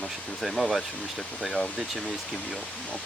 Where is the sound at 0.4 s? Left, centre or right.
Centre.